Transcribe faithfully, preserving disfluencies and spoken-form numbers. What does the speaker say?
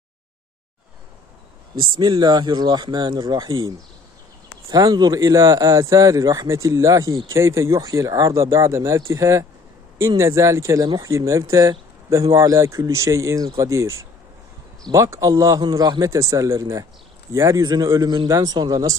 Bismillahirrahmanirrahim. Fenzur ila âthâri rahmetillahi keyfe yuhyil arda ba'de mevtiha inne zâlike lemuhyil mevte ve huve alâ kulli şeyin kadir. Bak Allah'ın rahmet eserlerine, yeryüzünü ölümünden sonra nasıl